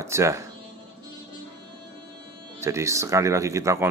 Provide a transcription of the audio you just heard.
Wajah. Jadi sekali lagi kita.